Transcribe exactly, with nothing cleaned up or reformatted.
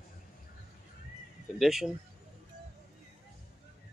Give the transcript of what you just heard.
Condition.